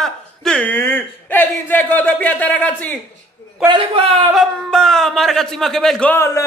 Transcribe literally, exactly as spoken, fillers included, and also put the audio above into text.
Di Edin Dzeko, doppietta ragazzi. Guardate qua, bamba! Ma ragazzi, ma che bel gol!